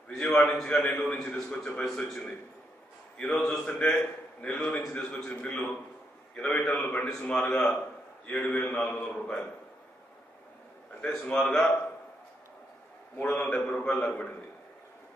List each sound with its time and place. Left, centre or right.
0.1 s a man's voice: centre
3.4 s a man's voice: centre
11.0 s a man's voice: centre
13.3 s a man's voice: centre